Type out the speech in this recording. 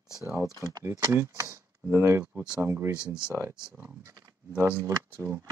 out completely, and then I will put some grease inside. So it doesn't look too